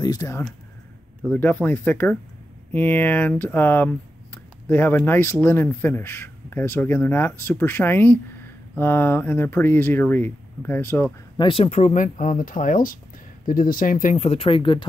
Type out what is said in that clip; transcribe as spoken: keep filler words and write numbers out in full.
These down. So they're definitely thicker, and um, they have a nice linen finish. Okay, so again, they're not super shiny, uh, and they're pretty easy to read. Okay, so nice improvement on the tiles. They did the same thing for the Trade Good.